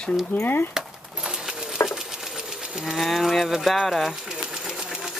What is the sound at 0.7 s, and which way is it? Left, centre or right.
Coin, centre.